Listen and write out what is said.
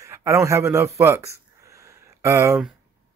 I don't have enough fucks.